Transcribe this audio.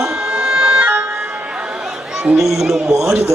ನೀನು ಮಾಡಿದ.